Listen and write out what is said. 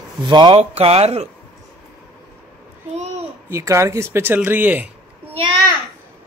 वाह कार, ये कार किस पे चल रही है?